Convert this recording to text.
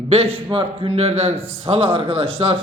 5 Mart günlerden salı arkadaşlar.